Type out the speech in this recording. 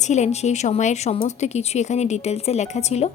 ছিলেন সেই সময়ের সমস্ত কিছু এখানে ডিটেলসে লেখা ছিল।